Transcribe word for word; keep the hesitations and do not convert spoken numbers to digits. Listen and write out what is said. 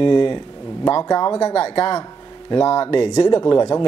Báo cáo với các đại ca là để giữ được lửa trong nghề.